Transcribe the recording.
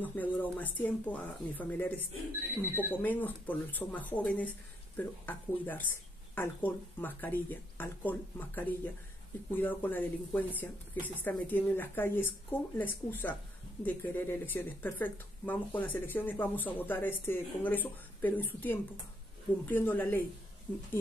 Me ha durado más tiempo, a mis familiares un poco menos, porque son más jóvenes, pero a cuidarse. Alcohol, mascarilla, alcohol, mascarilla. Y cuidado con la delincuencia que se está metiendo en las calles con la excusa de querer elecciones. Perfecto, vamos con las elecciones, vamos a votar a este Congreso, pero en su tiempo, cumpliendo la ley.